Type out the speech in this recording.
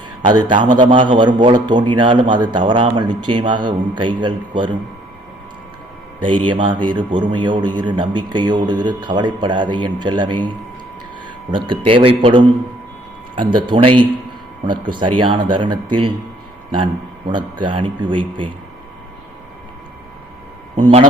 அது தாமதமாக வரும் போல தோன்றினாலும் அது தவறாமல் நிச்சயமாக உன் கைகளுக்கு வரும். தைரியமாக இரு, பொறுமையோடு இரு, நம்பிக்கையோடு இரு, கவலைப்படாதே என் செல்லமே. உனக்கு தேவைப்படும் அந்த துணை உனக்கு சரியான தருணத்தில் நான் உனக்கு அனுப்பி வைப்பேன். உன் மனம்.